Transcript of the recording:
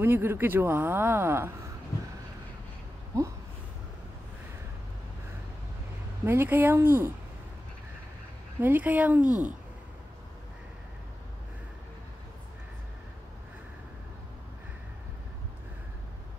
운이 그렇게 좋아? 어? 멜리카 야옹이, 멜리카 야옹이.